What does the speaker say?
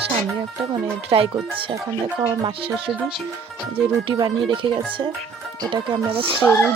স্বামী একটা মানে ট্রাই করছে। এখন দেখো আমার মাসি শাশুড়ি যে রুটি বানিয়ে রেখে গেছে, এটাকে আমি আবার তেল।